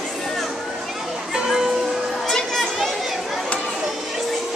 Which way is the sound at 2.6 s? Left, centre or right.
Centre.